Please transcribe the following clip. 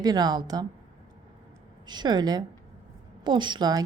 Bir aldım. Şöyle boşluğa.